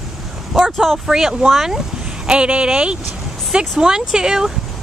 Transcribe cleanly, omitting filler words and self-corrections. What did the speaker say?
Or toll free at 1-888-612.